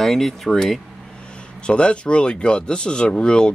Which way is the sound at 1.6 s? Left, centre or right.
Left.